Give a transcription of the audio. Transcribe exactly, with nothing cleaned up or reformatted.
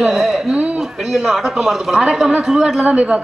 பெண்ணுன்னா அடக்கமா இருந்து. அடக்கம்னா சுடுகாட்டுல தான் போய்.